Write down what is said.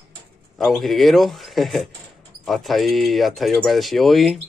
A un jilguero. Hasta ahí os voy a decir hoy.